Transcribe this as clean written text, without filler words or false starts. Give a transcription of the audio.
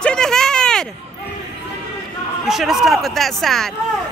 To the head! You should have stuck with that side.